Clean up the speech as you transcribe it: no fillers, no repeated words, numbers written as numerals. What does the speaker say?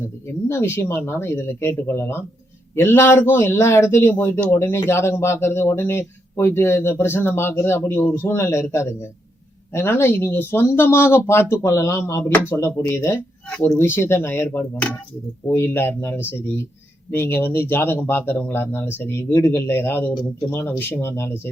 என்ன விஷயமா இருந்தாலும் இதில் கேட்டுக்கொள்ளலாம். எல்லாருக்கும் எல்லா இடத்துலையும் போயிட்டு உடனே ஜாதகம் பார்க்கறது, உடனே போயிட்டு இந்த பிரச்சனை பார்க்கறது, அப்படி ஒரு சூழ்நிலை இருக்காதுங்க. அதனால நீங்கள் சொந்தமாக பார்த்து கொள்ளலாம் அப்படின்னு சொல்லக்கூடியதை ஒரு விஷயத்தை நான் ஏற்பாடு பண்ணேன். இது கோயிலாக இருந்தாலும் சரி, நீங்கள் வந்து ஜாதகம் பார்க்குறவங்களா இருந்தாலும் சரி, வீடுகளில் ஏதாவது ஒரு முக்கியமான விஷயமா இருந்தாலும் சரி.